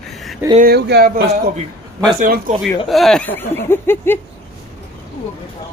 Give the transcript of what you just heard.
એ એવું કે First copy, seventh copy.